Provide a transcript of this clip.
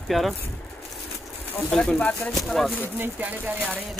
प्यारा। और कलर की बात करें तो कलर भी इतने ही प्यारे प्यारे आ रहे हैं।